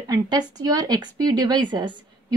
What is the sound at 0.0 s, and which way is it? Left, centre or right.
A woman's voice, centre.